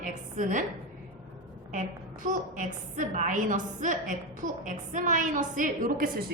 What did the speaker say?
X는 fx 마이너스 fx 마이너스 1 이렇게 쓸 수.